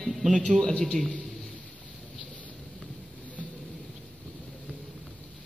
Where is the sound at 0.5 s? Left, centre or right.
Centre.